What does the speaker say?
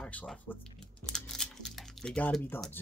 Packs left. They got to be duds.